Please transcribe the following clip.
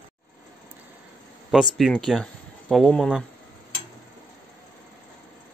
По спинке поломано.